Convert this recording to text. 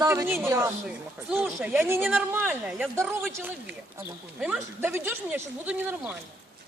Ты мне не маши. Слушай, я не ненормальная, я здоровый человек. Понимаешь? Доведешь меня, сейчас буду ненормальна.